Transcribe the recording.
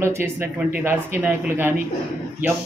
చేసినటువంటి రాజకీయ నాయకులు కానీ.